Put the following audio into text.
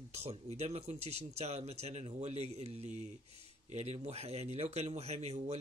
تدخل. وإذا ما كنتيش انت مثلا هو اللي يعني لو كان المحامي هو.